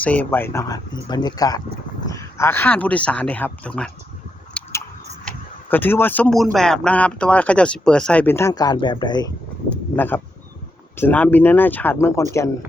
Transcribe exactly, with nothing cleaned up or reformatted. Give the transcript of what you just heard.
เซฟไว้นะครับนี่บรรยากาศ อาคารผู้โดยสารเลยครับ ตรงนั้น ก็ถือว่าสมบูรณ์แบบนะครับ แต่ว่าเขาจะสิเปิดใช้เป็นทางการแบบใด นะครับ สนามบินนานาชาติเมืองขอนแก่น